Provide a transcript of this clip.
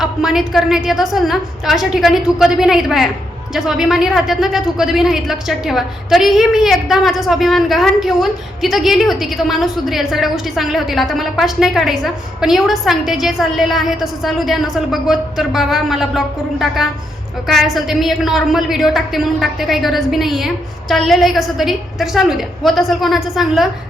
अपमानित करण्यात येत असेल ना, तर अशा ठिकाणी थुकत बी नाहीत बाया. ज्या स्वाभिमानी राहतात ना, त्या थुकत बी नाहीत, लक्षात ठेवा. तरीही मी एकदा माझा स्वाभिमान गहाण ठेवून तिथं गेली होती की तो माणूस सुधरेल, सगळ्या गोष्टी चांगल्या होतील. आता मला पास्ट नाही काढायचा, पण एवढंच सांगते, जे चाललेलं आहे तसं चालू द्या. नसेल बघवत तर बाबा मला ब्लॉक करून टाका. काय असेल ते. मी एक नॉर्मल व्हिडिओ टाकते म्हणून टाकते, काही गरज बी नाही आहे. चाललेलं आहे कसं तरी, तर चालू द्या. होत असेल कोणाचं चांगलं.